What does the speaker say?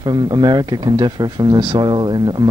From America can differ from the soil in